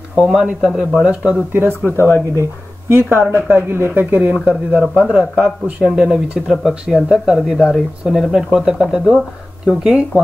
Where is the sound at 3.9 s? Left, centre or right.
Right.